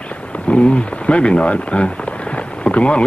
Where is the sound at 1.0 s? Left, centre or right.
Left.